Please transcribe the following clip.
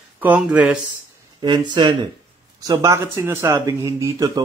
Congress and Senate. So bakit sinasabing hindi totoo?